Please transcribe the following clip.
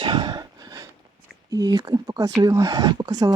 І показала.